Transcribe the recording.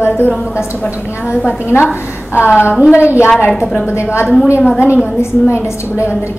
வரதுக்கு ரொம்ப கஷ்டப்பட்டிருக்கீங்க. அதாவது பார்த்தீங்கன்னா உங்களில் யார் அடுத்த பிரபுதேவா, அது மூலியமாக தான் நீங்கள் வந்து சினிமா இண்டஸ்ட்ரிக்குள்ளே வந்திருக்கீங்க.